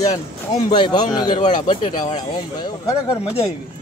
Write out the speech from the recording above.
ઓમભાઈ ભાવનગર વાળા, બટેટા વાળા ઓમભાઈ, ખરેખર મજા આવી.